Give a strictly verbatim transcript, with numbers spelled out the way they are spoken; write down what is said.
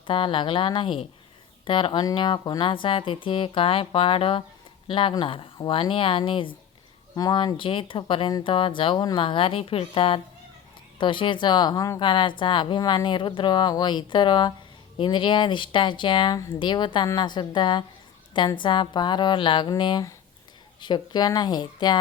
लागला नाही तर अन्य कोणाचा तेथे काय पाड लागणार? वाणी आणि मन जेथपर्यंत जाऊन माघारी फिरतात, तसेच अहंकाराचा अभिमानी रुद्र व इतर इंद्रियाधिष्ठात्या देवतांनासुद्धा त्यांचा पार लागणे शक्य नाही. त्या.